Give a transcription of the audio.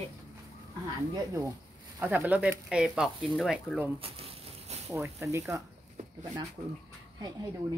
อาหารเยอะอยู่ เอาสับปะรดไปปอกกินด้วยคุณลม โอ้ยตอนนี้ก็เดี๋ยวก่อนนะคุณให้ดูนี่